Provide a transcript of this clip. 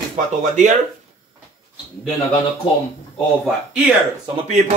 Pot over there. Then I'm gonna come over here. So my people,